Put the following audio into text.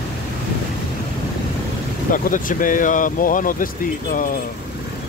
Tako da će me Mohan odvesti.